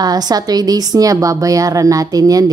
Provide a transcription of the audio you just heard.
Saturdays niya, babayaran natin yan.